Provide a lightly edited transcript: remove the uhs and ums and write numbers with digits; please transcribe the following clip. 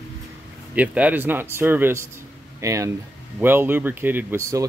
If that is not serviced and well lubricated with